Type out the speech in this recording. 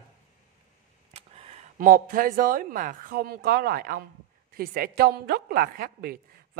Một thế giới mà không có loài ong thì sẽ trông rất là khác biệt.